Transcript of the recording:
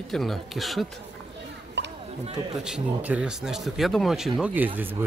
Действительно, кишит. Вот тут очень интересная штука. Я думаю, очень многие здесь были.